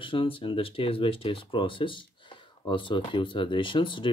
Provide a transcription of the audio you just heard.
And the step-by-step process, also a few suggestions.